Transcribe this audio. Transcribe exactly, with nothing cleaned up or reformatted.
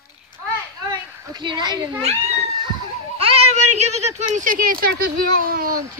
Alright, alright. Okay, you're not in anymore. Alright, everybody, give us a twenty second start because we don't want to.